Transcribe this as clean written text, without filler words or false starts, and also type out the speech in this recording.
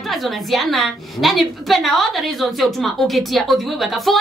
Twasye ona syana. Yani, pena all the reasons ya ũtuma ũkĩtia ũthi wĩ weka. For